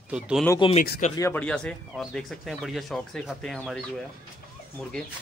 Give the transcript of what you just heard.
तो दोनों को मिक्स कर लिया बढ़िया से, और देख सकते हैं बढ़िया शौक से खाते हैं हमारे जो है मुर्गे।